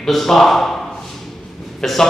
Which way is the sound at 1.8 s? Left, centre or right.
Centre.